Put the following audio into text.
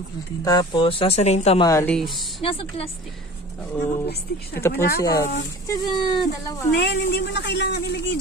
Tapos, nasa na yung tamales? Nasa plastic. Oo. Ito po si Abby. Tada! Dalawa. Nel, hindi mo na kailangan ilagay.